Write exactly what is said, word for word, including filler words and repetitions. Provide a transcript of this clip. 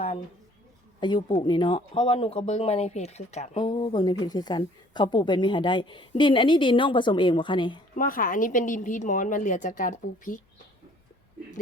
อายุปลูกนี่เนาะ เพราะว่าหนูก็เบิ่งมาในเพจคือกัน โอ้เบิ่งในเพจคือกัน เขาปลูกเป็นมีหาได้ ดินอันนี้ดินน้องผสมเองบ่คะนี่ มาค่ะ อันนี้เป็นดินพีชมอสมันเหลือจากการปลูกพริก